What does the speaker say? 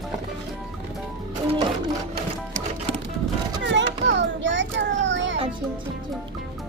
ทำไมของเยอะจังเลยอ่ะ ชิมชิมชิม